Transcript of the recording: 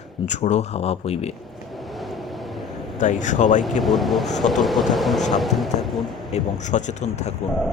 ঝোড়ো হাওয়া বইবে। তাই সবাইকে বলবো সতর্ক থাকুন, সাবধান থাকুন এবং সচেতন থাকুন।